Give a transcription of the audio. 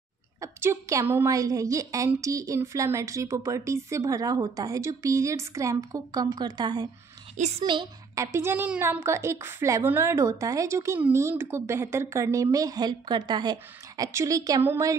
अब जो कैमोमाइल है ये anti inflammatory properties से भरा होता है जो पीरियड्स क्रैम्प को कम करता है। इसमें एपिजेनिन नाम का एक फ्लेवोनॉइड होता है जो कि नींद को बेहतर करने में हेल्प करता है। Actually chamomile